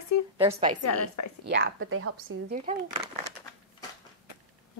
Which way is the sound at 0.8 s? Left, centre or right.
Left.